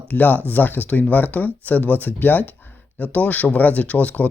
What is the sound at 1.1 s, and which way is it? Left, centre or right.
Speech, left.